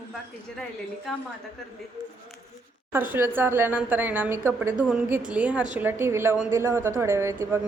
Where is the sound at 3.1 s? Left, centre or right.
Centre.